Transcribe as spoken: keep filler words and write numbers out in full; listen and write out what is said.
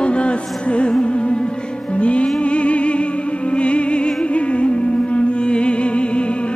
Olasın ninni.